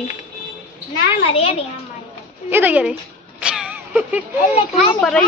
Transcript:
ना मरे रे हमारे। ये तो ये रे। ऊपर।